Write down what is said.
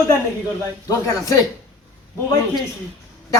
দেন নাকি করবাই? দরকার আছে। বোবাই খেয়েছি।